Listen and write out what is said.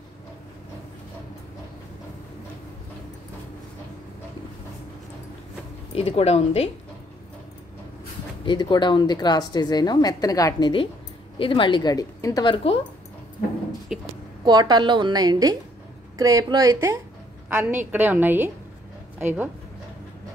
ఇది కూడా ఉంది, ఇది కూడా ఉంది క్రాస్ డిజైన్, మెత్తని కాటన్ ఇది. ఇది మళ్ళీ గడి. ఇంతవరకు కోటాల్లో ఉన్నాయండి. క్రేప్లో అయితే అన్నీ ఇక్కడే ఉన్నాయి. అయ్యో.